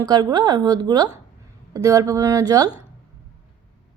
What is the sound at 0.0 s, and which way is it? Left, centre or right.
Speech, centre.